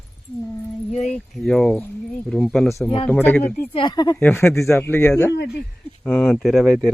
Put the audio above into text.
यो एक. यो रूम पण असं मोठं मोठं किती. मधीचा. हे मधीच आपले घ्यायचा. मध्ये. 13 बाय 13.